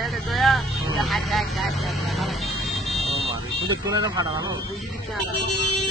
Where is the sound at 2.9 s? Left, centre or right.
Centre.